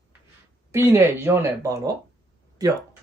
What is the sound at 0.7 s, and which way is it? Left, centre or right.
Speech, centre.